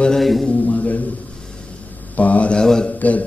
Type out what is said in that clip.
പറയൂ മകൾ. പാദവക്ക.